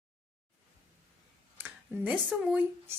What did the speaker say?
Не сумуй.